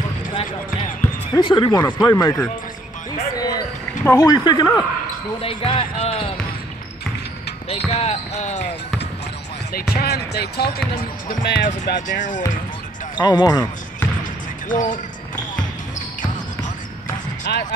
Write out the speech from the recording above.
Back up now. He said he want a playmaker. He said, Bro, who he picking up? Well, they talking to the Mavs about Deron Williams. I don't want him. Well, I